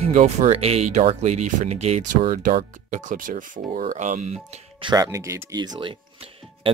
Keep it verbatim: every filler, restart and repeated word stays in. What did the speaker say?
Can go for a Dark Lady for negates or a Dark Eclipser for um, trap negates easily. And